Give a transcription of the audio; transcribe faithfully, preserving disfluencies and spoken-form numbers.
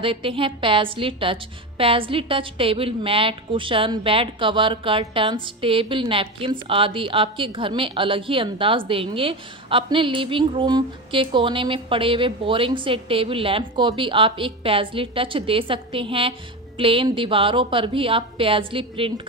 देते हैं paisley touch. Paisley touch table mat, cushion, bed cover, curtains, table napkins आदि आपके घर में अलग ही अंदाज देंगे। अपने लिविंग रूम के कोने में पड़े हुए बोरिंग से टेबल लैंप को भी आप एक पैजली टच दे सकते हैं। प्लेन दीवारों पर भी आप पैजली प्रिंट।